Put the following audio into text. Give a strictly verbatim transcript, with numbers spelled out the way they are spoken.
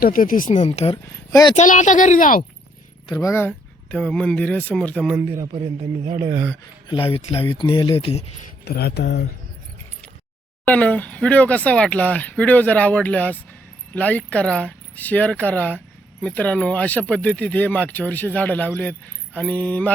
तेच नंतर ए चला आता घरी जाऊ. तर बघा, त्या मंदिर आहे समोर, त्या मंदिरापर्यंत मी झाडं लावीत लावीत नेले ती. तर आता मित्रांनो, व्हिडिओ कसा वाटला? व्हिडिओ जर आवडल्यास लाईक करा, शेअर करा. मित्रांनो, अशा पद्धतीत हे मागच्या वर्षी झाडं लावलेत आणि.